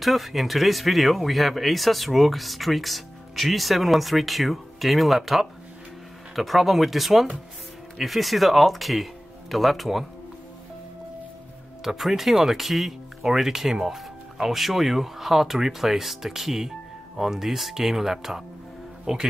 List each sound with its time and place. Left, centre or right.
0.0 s speech: centre
11.8 s speech: centre